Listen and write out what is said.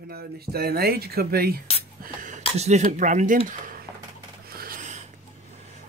You know, in this day and age, it could be just a different branding.